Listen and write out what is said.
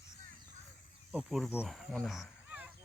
অপূর্ব মনে হয়।